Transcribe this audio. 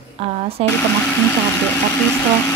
Saya lupa masukin cabai, tapi setelah